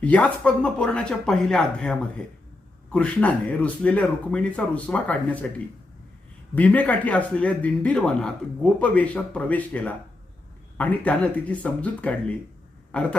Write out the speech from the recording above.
याच पद्मपुराणाच्या पहिल्या अध्यायामध्ये कृष्णाने रुसलेल्या रुक्मिणीचा रुसवा काढण्यासाठी भीमेकाठी असलेल्या दिंडीर वनात गोपवेशात प्रवेश केला आणि त्यानं तिची समजूत काढली. अर्थात.